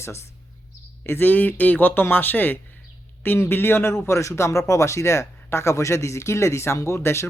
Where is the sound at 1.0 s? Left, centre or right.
Left.